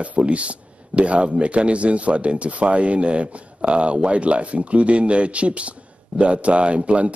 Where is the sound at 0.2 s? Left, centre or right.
Right.